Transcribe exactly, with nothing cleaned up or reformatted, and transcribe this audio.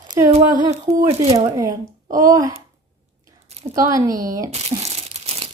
ซื้อว่าแค่คู่เดียวเอง โอ้ย แล้วก็อันนี้